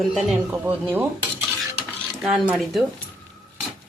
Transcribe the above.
ಅಂತಲೇ ಅನ್ಕೋಬೋದು ನೀವು ನಾನು ಮಾಡಿದ್ದು.